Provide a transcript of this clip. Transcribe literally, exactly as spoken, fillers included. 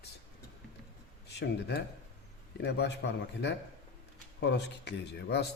Şimdi de yine baş parmak ile horoz kitleyiciye bastım.